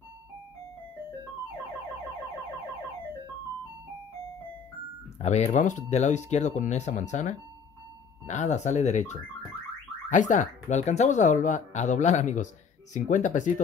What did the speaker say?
A ver, vamos del lado izquierdo con esa manzana. Nada, sale derecho. Ahí está, lo alcanzamos a doblar, amigos. 50 pesitos.